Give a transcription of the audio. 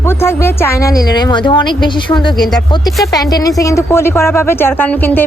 থাকবে চায়না লিলেনের মধ্যে, অনেক বেশি সুন্দর কিন্তু। আর প্রত্যেকটা প্যান্টের নিচে কিন্তু কলি করা পাবে, যার কারণে কিন্তু।